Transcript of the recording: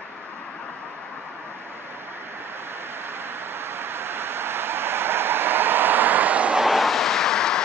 (no speech)